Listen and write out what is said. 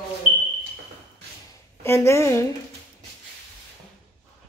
And then